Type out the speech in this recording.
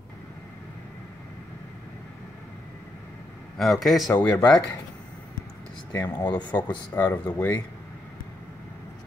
Okay, so we are back. This damn autofocus out of the way.